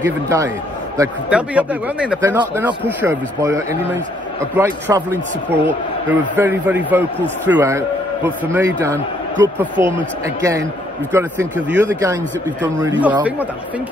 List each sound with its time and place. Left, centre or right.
0.0 s a man's voice: centre
11.1 s a man's voice: centre